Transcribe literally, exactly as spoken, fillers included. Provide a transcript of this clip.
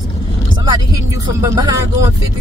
Somebody hitting you from behind going fifty.